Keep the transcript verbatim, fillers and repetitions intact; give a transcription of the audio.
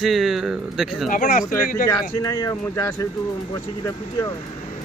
ଦେଖିଛନ୍ତି? ଆପଣ ଆସିଥିଲେ? ଏଠିକି ଆସିନାହିଁ ଆଉ ମୁଁ ଯାହା ସେଇଠୁ ବସିକି ଦେଖୁଛି ଆଉ।